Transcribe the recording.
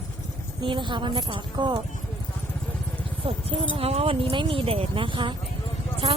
นี่นะคะบรรยากาศก็ สดชื่นนะคะว่าวันนี้ไม่มีแดดนะคะ ช้าง